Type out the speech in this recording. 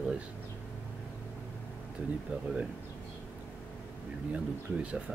Adresse tenue par Julien Dopeux et sa femme.